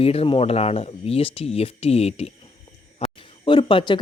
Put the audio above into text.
Feeder മോഡലാണ് VST FT80. ഒരു പച്ചക്കറി.